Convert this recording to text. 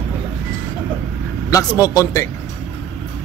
Black smoke konti.